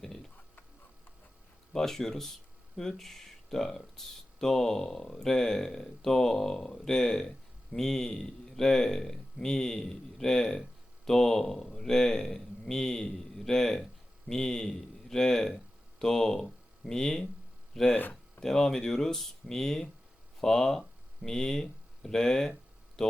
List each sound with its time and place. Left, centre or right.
0.0 s a sound: centre
1.7 s speech: centre
17.9 s speech: left
18.3 s speech: centre